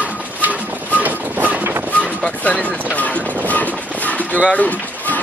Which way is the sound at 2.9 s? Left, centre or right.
Left.